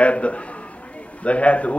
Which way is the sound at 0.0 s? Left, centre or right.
Left.